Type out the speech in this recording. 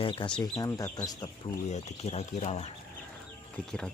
Saya kasihkan tetes tebu ya, dikira-kira lah, dikira.